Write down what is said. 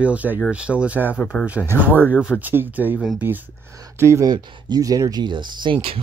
Feels that you're still as half a person, where you're fatigued to even use energy to think.